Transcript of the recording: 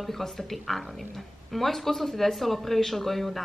Bih ostati anonimna. Moje iskustvo se desilo pre više od godinu dana.